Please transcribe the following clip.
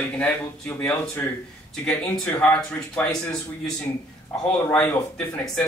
You'll be able to get into hard to reach places. We're using a whole array of different accessories.